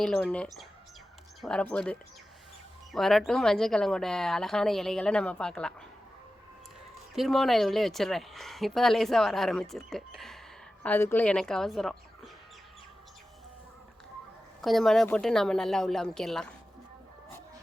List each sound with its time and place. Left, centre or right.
0.0 s speech: centre
7.2 s speech: centre
14.6 s speech: centre